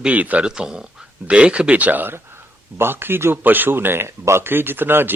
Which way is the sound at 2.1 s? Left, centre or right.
Right.